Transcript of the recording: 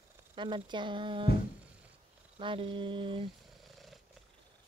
まるまるちゃん。まる。